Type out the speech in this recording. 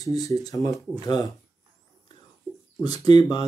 से चमक उठा। उसके बाद।